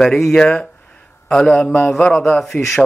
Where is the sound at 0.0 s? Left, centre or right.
Centre.